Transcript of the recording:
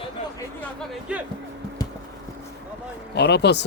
Ara pası.